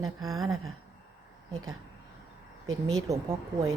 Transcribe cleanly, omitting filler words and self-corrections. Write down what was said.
นะคะ นี่ค่ะ เป็นมีดหลวงพ่อกวย